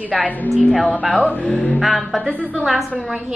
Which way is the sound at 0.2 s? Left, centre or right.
Left.